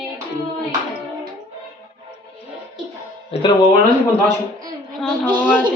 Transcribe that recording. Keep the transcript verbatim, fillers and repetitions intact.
त्याला ओवाळणार नाही पण अशी. हा, ओवाळते.